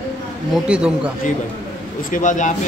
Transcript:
मोटी दुम का। जी भाई। उसके बाद यहाँ पे।